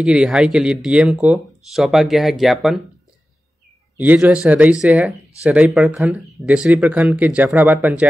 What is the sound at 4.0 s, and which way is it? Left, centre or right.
Speech, centre.